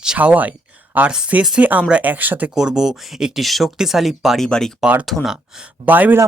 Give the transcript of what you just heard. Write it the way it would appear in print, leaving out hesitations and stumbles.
ছাওয়ায়। আর শেষে আমরা একসাথে করব একটি শক্তিশালী পারিবারিক প্রার্থনা। বাইবেল।